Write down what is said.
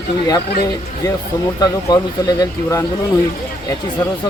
यापुढे जे समोरचा जो पाऊल उचलला जाईल, तीव्र आंदोलन होईल, याची सर्वस्व.